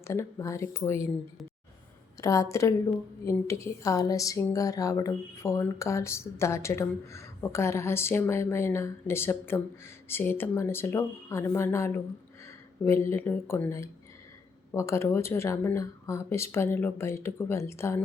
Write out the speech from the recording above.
మారిపోయింది. రాత్రిళ్ళు ఇంటికి ఆలస్యంగా రావడం, ఫోన్ కాల్స్ దాచడం, ఒక రహస్యమయమైన నిశ్శబ్దం. సీత మనసులో అనుమానాలు వేళ్ళూనుకున్నాయి. ఒకరోజు రమణ ఆఫీసు పనిలో బయటకు వెళ్తాను.